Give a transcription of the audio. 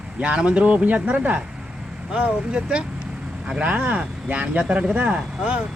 ధ్యాన మందిరం ఓపెన్ చేస్తున్నారంట. ఓపెన్ చేస్తే అక్కడ ధ్యానం చేస్తారంట కదా.